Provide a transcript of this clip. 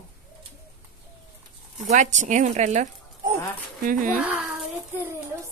Watch, es un reloj. Ah. Wow, este reloj.